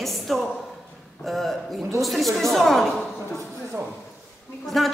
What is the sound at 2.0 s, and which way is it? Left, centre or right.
Speech, centre.